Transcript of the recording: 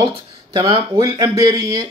تمام، والامبيريه.